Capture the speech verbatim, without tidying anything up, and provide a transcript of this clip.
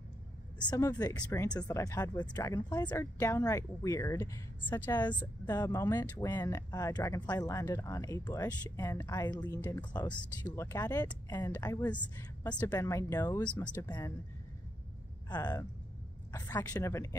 Some of the experiences that I've had with dragonflies are downright weird, such as the moment when a dragonfly landed on a bush and I leaned in close to look at it, and I was, must have been, my nose must have been uh, a fraction of an